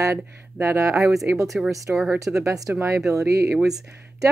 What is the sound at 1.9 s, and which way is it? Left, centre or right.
Speech, right.